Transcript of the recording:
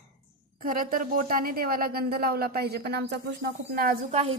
खरं तर बोटाने देवाला गंध लावला पाहिजे, पण आमचा कृष्णा खूप नाजूक आहे.